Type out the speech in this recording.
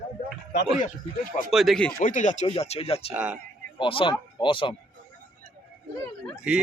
তাড়াতাড়ি আসো, ফুটেজ পাবো। ওই দেখি। ওই তো যাচ্ছে, ওই যাচ্ছে, ওই যাচ্ছে। হ্যাঁ। অসম, অসম।